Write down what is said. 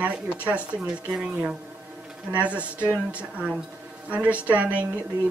That your testing is giving you. And as a student, understanding the